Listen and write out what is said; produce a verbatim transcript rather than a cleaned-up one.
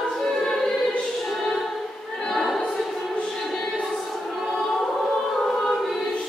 Радуйся,